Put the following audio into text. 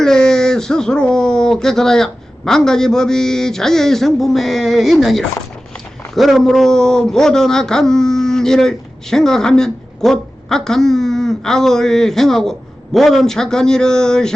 원래 스스로 깨끗하여 만가지 법이 자기의 성품에 있느니라. 그러므로 모든 악한 일을 생각하면 곧 악한 악을 행하고 모든 착한 일을.